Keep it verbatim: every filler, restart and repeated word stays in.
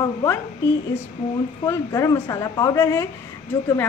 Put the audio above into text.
और one teaspoon full garam masala powder है जो कि मैं।